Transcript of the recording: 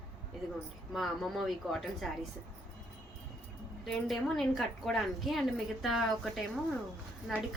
ఇదిగోండి మా అమ్మమ్మవి కాటన్ శారీస్. రెండేమో నేను కట్టుకోవడానికి అండ్ మిగతా ఒకటేమో నడి.